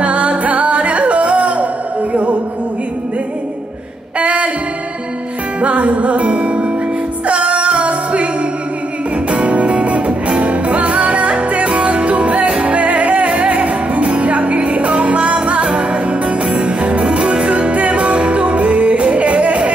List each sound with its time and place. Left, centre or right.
0.0 s music: right
4.2 s music: right
5.6 s music: right
9.3 s music: right